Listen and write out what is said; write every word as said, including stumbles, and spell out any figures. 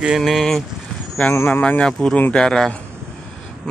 Ini yang namanya burung dara.